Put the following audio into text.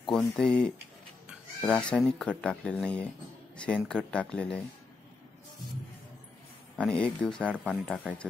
कोणतेही रासायनिक खत टाकलेलं नाही आहे, शेणखत टाकलेलं आहे आणि एक दिवसाआड पाणी टाकायचं.